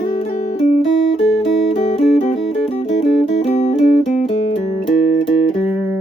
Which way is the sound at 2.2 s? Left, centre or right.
Left.